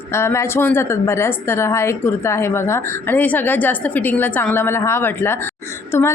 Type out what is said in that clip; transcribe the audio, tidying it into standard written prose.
Match होऊन जातात बऱ्याच. तर हा एक कुर्ता आहे बघा आणि सगळ्यात जास्त फिटिंगला चांगला मला हा वाटला. तुम्हाला.